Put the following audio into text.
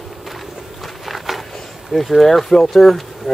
Here's your air filter.